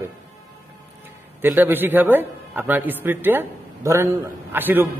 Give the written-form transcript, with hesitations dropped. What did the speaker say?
তেলটা বেশি খাবে, আপনার স্পিডটা ধরেন 80-র।